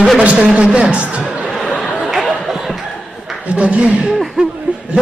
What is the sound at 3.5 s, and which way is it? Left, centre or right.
Speech, right.